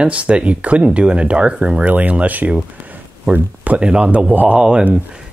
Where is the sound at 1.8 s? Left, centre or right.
Right.